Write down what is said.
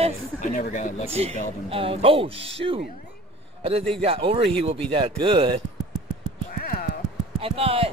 I never got a lucky Belden. Oh, shoot. I didn't think that overheat would be that good. Wow. I thought.